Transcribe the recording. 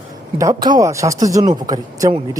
ডাব খাওয়া স্বাস্থ্যের জন্য উপকারী, যেমন এটি।